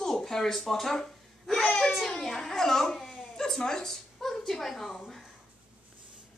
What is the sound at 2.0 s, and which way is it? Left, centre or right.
A child's voice, centre.